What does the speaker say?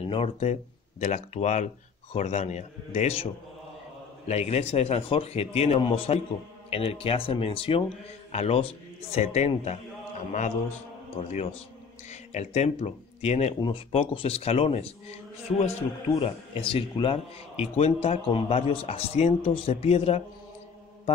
Norte de la actual Jordania. De hecho, la iglesia de San Jorge tiene un mosaico en el que hace mención a los 70 amados por Dios. El templo tiene unos pocos escalones, su estructura es circular y cuenta con varios asientos de piedra.